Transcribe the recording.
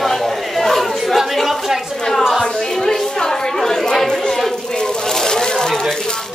I mean, Rob takes it.